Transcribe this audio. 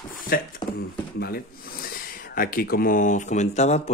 Set, ¿vale? Aquí, como os comentaba,